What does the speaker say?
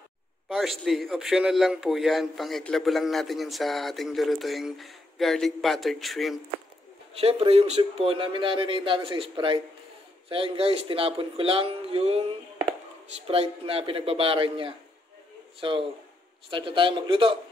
Parsley, optional lang po yan. Pang-eklabo lang natin yan sa ating lulutuing garlic buttered shrimp. Siyempre, yung sugpo na minarinate natin sa Sprite. So ayan guys, tinapon ko lang yung Sprite na pinagbabaran niya. So, start na tayo magluto.